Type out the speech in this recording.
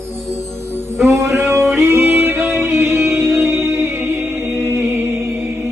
दूर उड़ी गई.